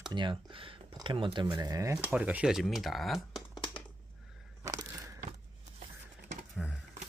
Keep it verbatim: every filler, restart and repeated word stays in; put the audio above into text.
그냥 포켓몬 때문에 허리가 휘어집니다. 음.